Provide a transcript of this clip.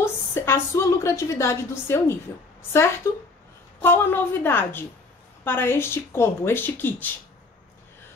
A sua lucratividade do seu nível, certo? Qual a novidade para este combo, este kit?